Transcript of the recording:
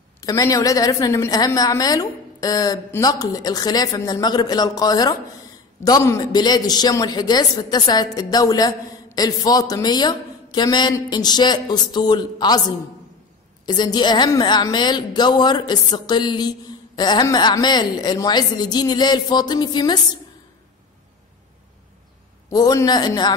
كمان يا ولاد عرفنا أن من أهم أعماله نقل الخلافة من المغرب إلى القاهرة، ضم بلاد الشام والحجاز فاتسعت الدولة الفاطمية، كمان إنشاء أسطول عظيم. إذن دي أهم أعمال جوهر الصقلي، أهم أعمال المعز لدين الله الفاطمي في مصر. وقلنا إن